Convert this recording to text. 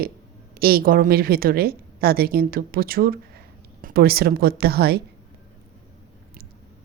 এই গরমের ভেতরে তাদের কিন্তু প্রচুর পরিশ্রম করতে হয়।